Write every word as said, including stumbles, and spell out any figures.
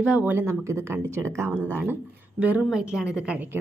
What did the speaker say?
പോലെ നമുക്കിത് കണ്ടിച്ചെടുക്കാവുന്നതാണ്. വെറും വയറ്റിലാണിത് കഴിക്കേണ്ടത്.